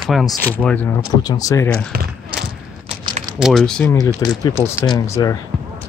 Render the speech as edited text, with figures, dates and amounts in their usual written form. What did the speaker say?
Fence to Vladimir Putin's area. Oh, you see military people standing there.